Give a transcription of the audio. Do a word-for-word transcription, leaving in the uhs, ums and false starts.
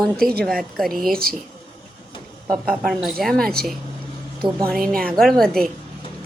ફોનથી જ વાત કરીએ છીએ. પપ્પા પણ મજામાં છે. તું ભણીને આગળ વધે.